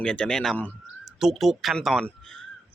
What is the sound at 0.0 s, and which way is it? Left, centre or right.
Speech, centre.